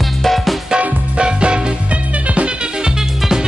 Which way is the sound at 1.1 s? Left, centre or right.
Right.